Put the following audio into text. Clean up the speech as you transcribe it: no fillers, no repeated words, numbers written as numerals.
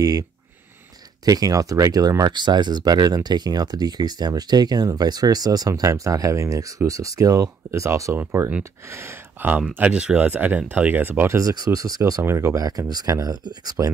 Taking out the regular march size is better than taking out the decreased damage taken, and vice versa. Sometimes not having the exclusive skill is also important. I just realized I didn't tell you guys about his exclusive skill, so I'm going to go back and just kind of explain.